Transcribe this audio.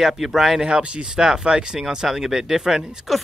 Up your brain, it helps you start focusing on something a bit different. It's good.